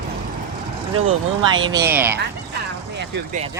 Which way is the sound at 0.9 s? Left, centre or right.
Right.